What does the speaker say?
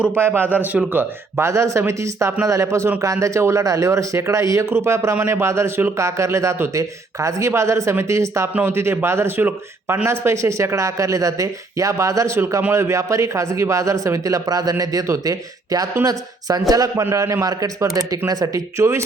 रुपये बाजार शुल्क. बाजार समितीची स्थापना झाल्यापासून कांद्याच्या उलाढालीवर 1% रुपयाप्रमाणे बाजार शुल्क आकारले जात होते. खाजगी बाजार समितीची स्थापना होती ते बाजार शुल्क 50 पैसे शेकडा आकारले जाते. या बाजार शुल्कामुळे व्यापारी खाजगी बाजार समितीला प्राधान्य देत होते. त्यातूनच संचालक मंडळाने मार्केट स्पर्धेत टिकण्यासाठी 24.